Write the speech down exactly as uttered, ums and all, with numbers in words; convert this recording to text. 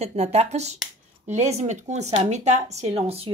تتنطقش، لازم تكون صامتة، silencieuse.